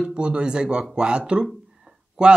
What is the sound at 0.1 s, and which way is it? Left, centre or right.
Speech, right.